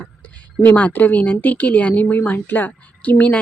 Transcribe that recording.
मी मात्र विनंती केली आणि मी म्हटलं की मी नाही.